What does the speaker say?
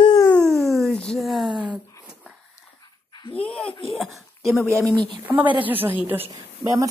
Yeah. Yo me voy a Mimi. Vamos a ver esos ojitos. Veamos.